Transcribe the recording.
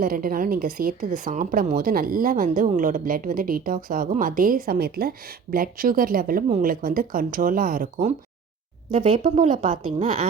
2 நாளும் நீங்கள் சேர்த்து இது சாப்பிடும் போது நல்லா வந்து உங்களோட பிளட் வந்து டீடாக்ஸ் ஆகும். அதே சமயத்தில் பிளட் சுகர் லெவலும் உங்களுக்கு வந்து கண்ட்ரோலாக இருக்கும். இந்த வேப்பம்பூவில் பார்த்தீங்கன்னா